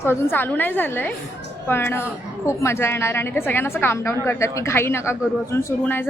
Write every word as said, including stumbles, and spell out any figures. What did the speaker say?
So अजून चालू नाही झालं आहे, पण अ, खूप मजा येणार आणि ते सगळ्यांना असं काम डाऊन करतात की घाई नका करू, अजून सुरू नाही.